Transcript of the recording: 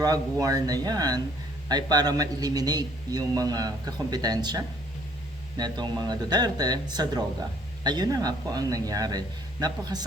Drug war na yan ay para ma-eliminate yung mga kakompetensya na itong mga Duterte sa droga. Ayun na nga po ang nangyari. Napaka